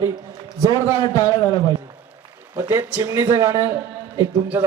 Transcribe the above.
जोरदार टाळ्या झाल्या पाहिजे. मग ते चिमणीचं गाणं एक तुमच्या.